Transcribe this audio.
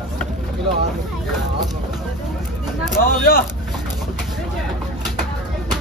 Kilo 600.